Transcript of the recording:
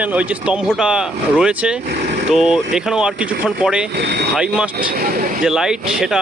ওই যে স্তম্ভটা রয়েছে, তো এখানেও আর কিছুক্ষণ পরে হাইমাস্ট যে লাইট সেটা